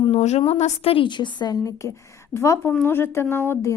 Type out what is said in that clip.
Множимо на старі чисельники. 2 помножити на 1.